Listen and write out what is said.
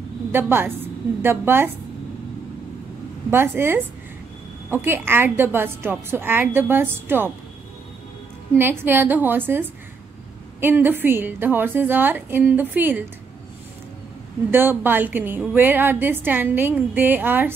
The bus. The bus is, okay, at the bus stop. So at the bus stop. Next, where are the horses? In the field. The horses are in the field. The balcony. Where are they standing? They are